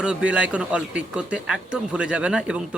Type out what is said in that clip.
Bell icon all click করতে একদম ভুলে যাবে না এবং।